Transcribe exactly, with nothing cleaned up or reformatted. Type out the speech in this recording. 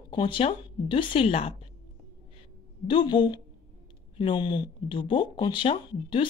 Contient deux syllabes. Debout. Le mot debout contient deux.